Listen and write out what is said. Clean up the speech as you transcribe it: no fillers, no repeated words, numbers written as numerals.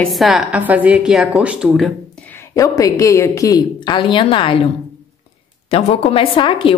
Começar a fazer aqui a costura. Eu peguei aqui a linha nylon. Então, vou começar aqui.